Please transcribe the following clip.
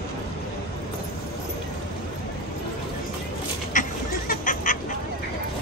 (no speech)